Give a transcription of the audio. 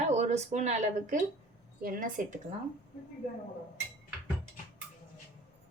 ஒரு ஸ்பூன் அளவுக்கு எண்ணெய் சேர்த்துக்கலாம்.